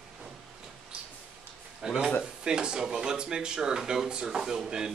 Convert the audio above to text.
I don't think so, but let's make sure our notes are filled in.